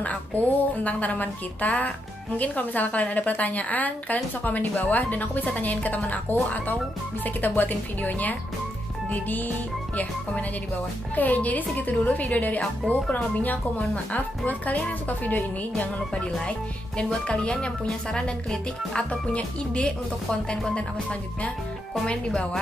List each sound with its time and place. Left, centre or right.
0.0 s a woman's voice: left
7.2 s a woman's voice: left
11.1 s a woman's voice: left
16.4 s speech: centre